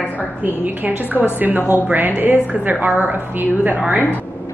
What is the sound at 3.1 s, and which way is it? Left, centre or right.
Speech, right.